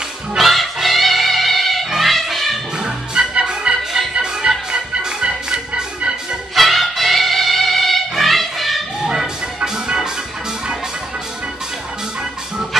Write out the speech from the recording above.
Watch me praise him. Help me praise him.